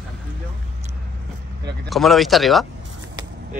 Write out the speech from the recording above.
¿Cómo lo viste arriba?